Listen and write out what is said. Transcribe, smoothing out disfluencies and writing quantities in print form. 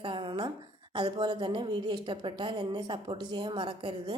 കാണണം. അതുപോലെ തന്നെ വീഡിയോ ഇഷ്ടപ്പെട്ടാൽ എന്നെ സപ്പോർട്ട് ചെയ്യാൻ മറക്കരുത്.